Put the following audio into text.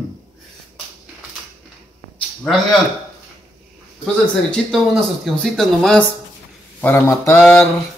Gracias. Después del cevichito, unas ostioncitas nomás para matar.